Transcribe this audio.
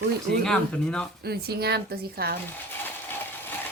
อุ้ย สีงามตัวนี้เนาะ อืมสีงามตัวสีขาวนี่